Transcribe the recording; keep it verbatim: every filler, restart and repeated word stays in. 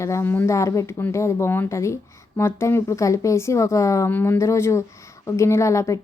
కదా, ముందు ఆరబెట్టుకుంటే అది బాగుంటుంది. మొత్తం ఇప్పుడు కలిపేసి ఒక ముందు రోజు గిన్నెలో అలా పెట్టి.